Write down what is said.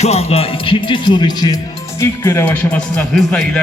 Şu anda ikinci tur için ilk görev aşamasında hızla ilerliyor.